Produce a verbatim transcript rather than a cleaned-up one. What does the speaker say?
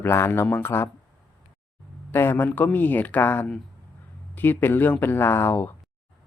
ล้านแล้วมั้งครับ แต่มันก็มีเหตุการณ์ที่เป็นเรื่องเป็นราว